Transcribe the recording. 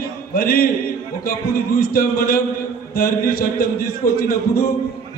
మరి ఒకప్పుడు చూస్తాం మనం ధరణి చట్టం తీసుకొచ్చినప్పుడు.